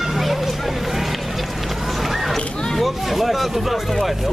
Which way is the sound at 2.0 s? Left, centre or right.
Centre.